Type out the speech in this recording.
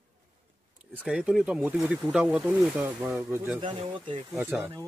इसका ये तो नहीं होता मोती वोती टूटा हुआ तो नहीं होता? कुछ दाने होते हैं, कुछ। अच्छा। दाने।